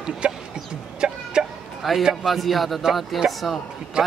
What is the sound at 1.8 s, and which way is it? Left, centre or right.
A man's voice, centre.